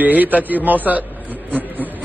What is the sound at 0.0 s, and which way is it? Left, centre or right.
A man's voice, right.